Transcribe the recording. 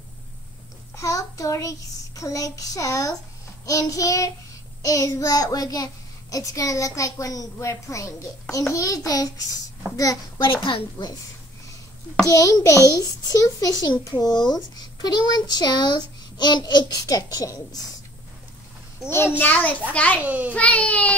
Help Dory collect shells, and here is what it's gonna look like when we're playing it. And here's what it comes with. Game base, 2 fishing poles, 21 shells, and instructions. And now let's start playing.